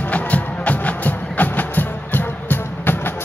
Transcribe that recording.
(no speech)